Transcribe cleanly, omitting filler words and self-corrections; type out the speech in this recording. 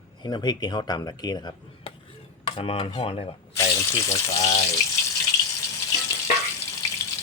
นี่น้ำพริกตี้เฮาต๋ำตะกี้นะครับ น้ำมันฮ้อนได้ปะ ใส่น้ำพริกลงไป